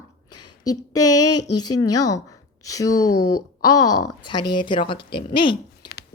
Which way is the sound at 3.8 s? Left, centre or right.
Left.